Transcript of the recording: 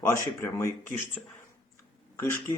вашій прямій кишці. Кишки.